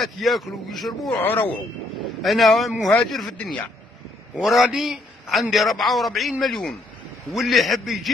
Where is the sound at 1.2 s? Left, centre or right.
Left.